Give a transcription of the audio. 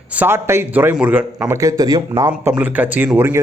சாட்டை துரைமுருகன் நமக்கே தெரியும், நாம் தமிழர் கட்சியின்.